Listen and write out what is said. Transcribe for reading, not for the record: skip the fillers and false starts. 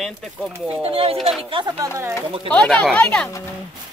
Como... Tenía visita a mi casa, pero no la veo. Oigan, oigan.